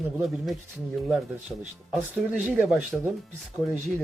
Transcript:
Bulabilmek için yıllardır çalıştım. Astrolojiyle başladım, psikolojiyle.